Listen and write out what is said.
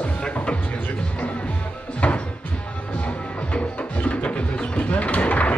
Tak, czy jest żywo. Wiesz, takie to jest pyszne?